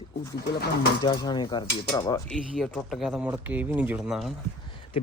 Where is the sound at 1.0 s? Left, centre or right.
Centre.